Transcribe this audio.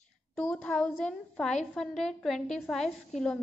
2525 kilometre.